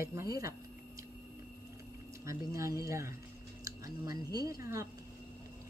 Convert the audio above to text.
Kahit mahirap. Sabi nga nila, ano man hirap.